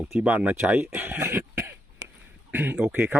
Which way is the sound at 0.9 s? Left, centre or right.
Right.